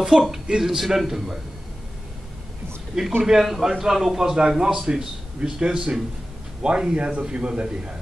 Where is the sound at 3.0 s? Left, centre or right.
Centre.